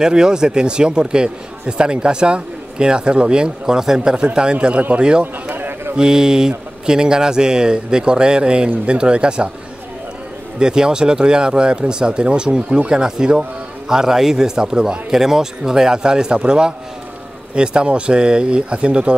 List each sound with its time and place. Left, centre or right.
0.0 s a man's voice: centre
5.2 s a sound: right
5.9 s a man's voice: right
10.6 s a man's voice: centre